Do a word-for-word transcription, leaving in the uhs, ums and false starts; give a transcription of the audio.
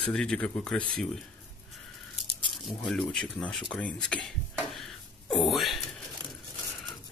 Смотрите, какой красивый уголечек наш украинский. Ой.